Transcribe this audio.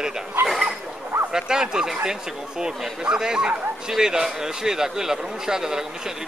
Fra tante sentenze conformi a questa tesi si veda quella pronunciata dalla Commissione.